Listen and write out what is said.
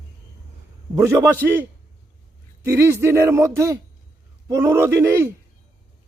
ব্রজবাসী 30 দিনের মধ্যে 15 দিনেই।